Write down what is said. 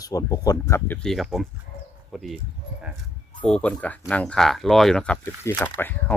ส่วนบุคคลครับ FC ครับผม พอดี ปู่เพิ่นก็นั่งถ่ารออยู่นะครับ FC ครับ ไปเฮา